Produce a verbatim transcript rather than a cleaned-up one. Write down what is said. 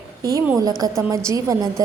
ಈ ಮೂಲಕ ತಮ್ಮ ಜೀವನದ.